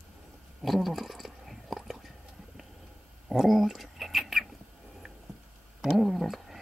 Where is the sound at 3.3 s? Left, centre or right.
Centre.